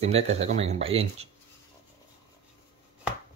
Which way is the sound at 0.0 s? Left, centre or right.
Right.